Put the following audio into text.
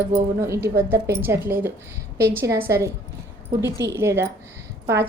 గోవును ఇంటి వద్ద పెంచట్లేదు. పెంచినా సరే కుడితి లేదా.